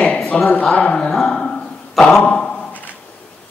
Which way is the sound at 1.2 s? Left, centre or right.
Centre.